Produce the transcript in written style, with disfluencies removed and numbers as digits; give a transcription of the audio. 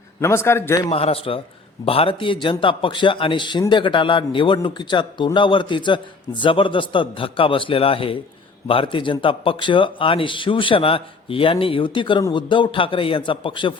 नमस्कार, जय महाराष्ट्र. भारतीय जनता पक्ष आणि शिंदे गटाला निवडणुकीच्या तोंडावरतीच जबरदस्त धक्का बसलेला आहे. भारतीय जनता पक्ष आणि शिवसेना यांनी युती करून उद्धव ठाकरे यांचा पक्ष.